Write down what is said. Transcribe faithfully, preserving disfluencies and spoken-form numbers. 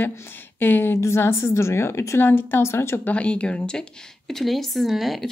e, düzensiz duruyor. Ütülendikten sonra çok daha iyi görünecek. Ütüleyip sizinle